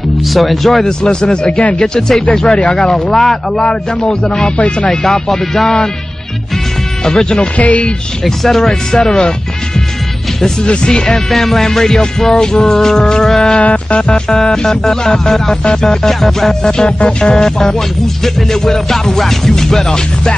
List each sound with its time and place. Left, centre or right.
0.3 s speech: centre
0.8 s music: centre
4.0 s speech: left
4.8 s music: centre
7.1 s music: centre
7.5 s speech: left
8.4 s music: centre
10.7 s speech: left
11.2 s music: centre
13.6 s music: left
14.3 s music: centre
16.7 s music: left